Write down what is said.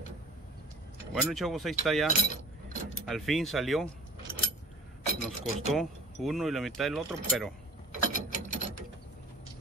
Bueno, chavos, ahí está ya. Al fin salió. Nos costó uno y la mitad del otro, pero.